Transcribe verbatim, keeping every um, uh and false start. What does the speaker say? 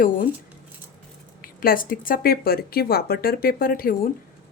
ठेवून प्लॅस्टिकचा पेपर किंवा बटर पेपर ठेवून.